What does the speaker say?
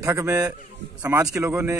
बैठक में समाज के लोगों ने।